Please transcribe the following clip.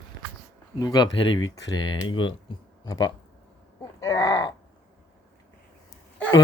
누가 very weak래. 이거 봐봐.